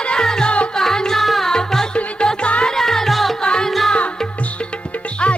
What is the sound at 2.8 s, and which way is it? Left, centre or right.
Music, centre.